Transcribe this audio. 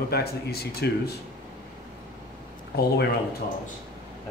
Went back to the EC2s, all the way around the toms.